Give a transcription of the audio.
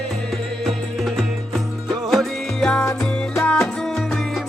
দরিয়া নীলা তুমি।